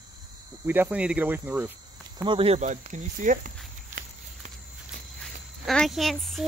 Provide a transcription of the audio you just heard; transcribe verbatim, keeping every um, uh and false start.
We definitely need to get away from the roof. Come over here, bud. Can you see it? I can't see.